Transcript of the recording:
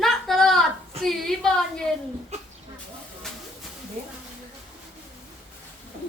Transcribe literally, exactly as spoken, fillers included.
ณตลาดสีบานเย็น